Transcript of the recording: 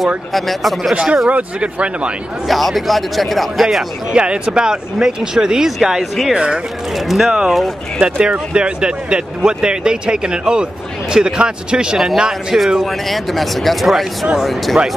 Have met some of the guys. Stewart Rhodes is a good friend of mine. Yeah, I'll be glad to check it out. Yeah. It's about making sure these guys here know that they taken an oath to the Constitution and not to foreign and domestic. That's what I swore into. Right.